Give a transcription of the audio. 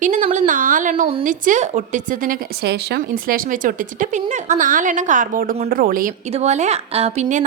പിന്നെ നമ്മൾ നാലെണ്ണം ഒന്നിച്ച് ഒട്ടിച്ചതിന് ശേഷം ഇൻസുലേഷൻ വെച്ച് ഒട്ടിച്ചിട്ട് പിന്നെ ആ നാലെണ്ണം കാർഡ്ബോർഡും കൊണ്ട് റോൾ ചെയ്യും. ഇതുപോലെ പിന്നെ.